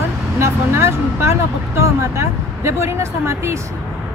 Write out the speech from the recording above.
Να φωνάζουν πάνω από πτώματα δεν μπορεί να σταματήσει.